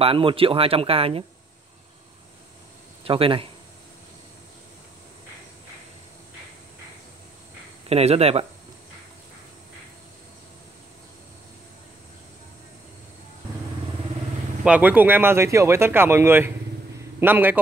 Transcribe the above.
Bán 1.200.000 nhé. Cho cây này. Cây này rất đẹp ạ. Và cuối cùng em giới thiệu với tất cả mọi người 5 cái.